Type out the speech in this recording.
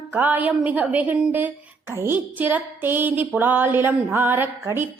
காயம் மிக வெகுண்டு கைச்சிரத்தேந்தி புலால் நிலம் நாரக்.